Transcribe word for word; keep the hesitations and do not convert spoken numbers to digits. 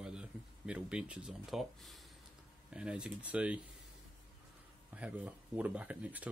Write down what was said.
The metal benches on top, and as you can see, I have a water bucket next to